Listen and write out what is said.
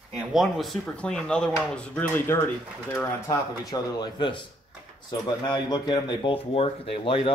And one was super clean, the other one was really dirty, because they were on top of each other like this. So, but now you look at them, they both work, they light up.